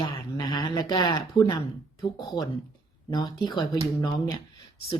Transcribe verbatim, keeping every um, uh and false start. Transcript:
อย่างนะคะแล้วก็ผู้นำทุกคนเนาะที่คอยพยุงน้องเนี่ยสุด